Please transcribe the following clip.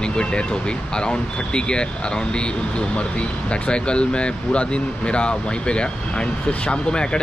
कोई डेथ हो गई, अराउंड 30 के अराउंड ही उनकी उम्र थी। That's why कल मैं पूरा दिन मेरा वहीं पे गया एंड फिर शाम को मैं एकेडमी।